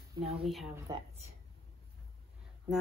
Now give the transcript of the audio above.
Now we have that.